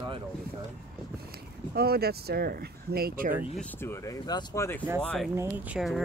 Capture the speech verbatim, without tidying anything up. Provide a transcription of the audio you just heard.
All the time. Oh, that's their But they're nature. Used to it, eh? That's why they fly. That's Their nature.